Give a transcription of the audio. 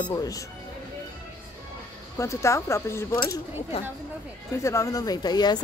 Bojo. Quanto tá o cropped de bojo? R$ 39,90. 39,90. E essa